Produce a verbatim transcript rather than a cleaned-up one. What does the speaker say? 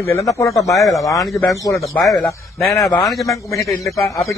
වෙළඳ පොළට බය වෙලා, වාණිජ බැංකු වලට බය වෙලා, නෑ නෑ වාණිජ බැංකු මෙහෙට එන්න එපා. අපි.